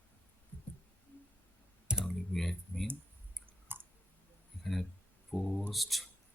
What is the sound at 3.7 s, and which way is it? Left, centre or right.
Clicking, right.